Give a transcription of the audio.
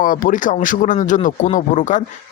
পরীক্ষা অংশগ্রহণের জন্য কোনো প্রকার